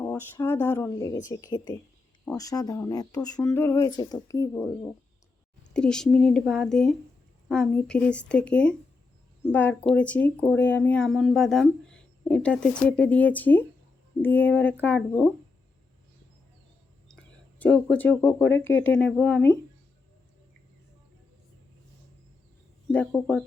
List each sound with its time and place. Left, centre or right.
0.0 s speech: centre
17.6 s speech: centre
22.9 s speech: centre